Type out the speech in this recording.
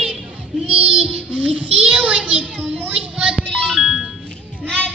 Ні, всі вони комусь потрібні.